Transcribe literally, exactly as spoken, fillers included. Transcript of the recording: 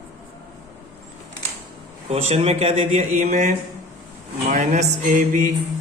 Question में क्या दे दिया, ई में minus A B.